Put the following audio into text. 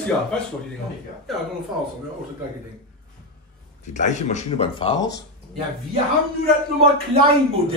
Ja, weißt du doch die Dinger. Ja, genau, Fahrhaus haben wir auch das gleiche Ding. Die gleiche Maschine beim Fahrhaus? Ja, wir haben nur das Nummer Kleinmodell.